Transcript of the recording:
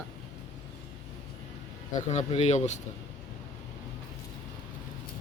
এখন আপনার এই অবস্থা।